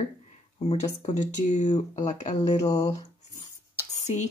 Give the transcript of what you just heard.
And we're just going to do like a little C.